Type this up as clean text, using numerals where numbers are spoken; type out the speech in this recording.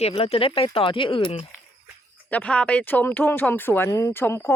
ก็บเราจะได้ไปต่อที่อื่น จะพาไปชมทุ่งชมสวนชมโค